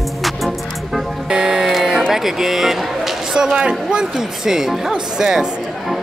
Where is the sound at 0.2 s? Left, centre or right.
Centre.